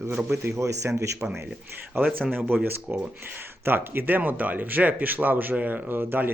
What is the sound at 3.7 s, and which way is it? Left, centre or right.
Speech, right.